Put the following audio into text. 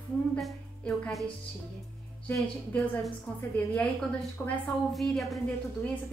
Profunda Eucaristia. Gente, Deus vai nos concedendo. E aí, quando a gente começa a ouvir e aprender tudo isso,